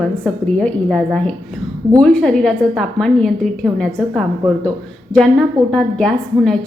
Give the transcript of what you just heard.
सक्रिय इलाज आहे. गूळ शरीराचं तापमान नियंत्रित ठेवण्याचं काम करतो. ज्यांना पोटात गॅस होण्याची